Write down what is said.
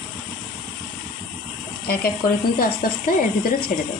এক এক করে কিন্তু আস্তে আস্তে এর ভিতরে ছেড়ে দেবো।